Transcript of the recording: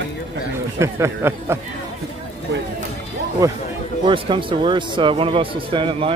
Worst comes to worst, one of us will stand in line.